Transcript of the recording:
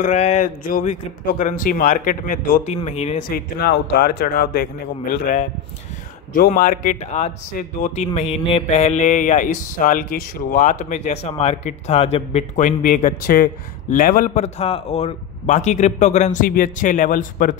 रहा है जो भी crypto currency market में 2-3 महीने से इतना उतार चढ़ाव देखने को मिल रहा है। जो मार्केट आज से 2-3 महीने पहले या इस साल की शुरुआत में जैसा मार्केट था, जब बिटकॉइन भी एक अच्छे लेवल पर था और बाकी क्रिप्टो करेंसी भी अच्छे लेवल्स पर।